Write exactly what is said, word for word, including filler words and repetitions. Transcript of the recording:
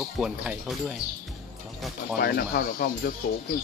รบกวนใครเขาด้วย แล้วก็ทอน ไป ลงมา นะเข้าเข้ามันจะสูงขึ้น